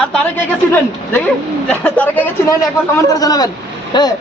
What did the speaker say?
আর তারে কে কে চিনেন দেখি, তারে কে কে চিনেন একবার কমেন্ট করে জানাবেন। হ্যাঁ।